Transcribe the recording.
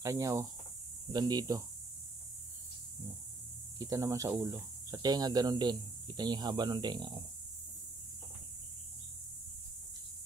Kanya oh, hanggang dito. Kita naman sa ulo. Sa tenga ganun din. Kita niyo yung haba ng tenga oh.